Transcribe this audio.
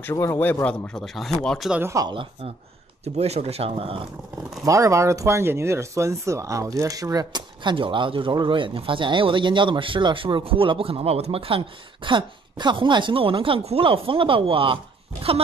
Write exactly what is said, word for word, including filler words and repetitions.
直播的时候我也不知道怎么受的伤，我要知道就好了，嗯，就不会受这伤了啊。玩着玩着，突然眼睛有点酸涩啊，我觉得是不是看久了就揉了揉眼睛，发现哎，我的眼角怎么湿了？是不是哭了？不可能吧！我他妈看看看《红海行动》，我能看哭了，我疯了吧我？看漫。